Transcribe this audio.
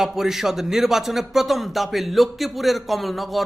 পরিষদ নির্বাচনে প্রথম ধাপে লক্ষ্মীপুরের কমলনগর।